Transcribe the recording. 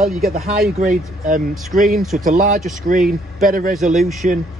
You get the higher grade screen, so it's a larger screen, better resolution.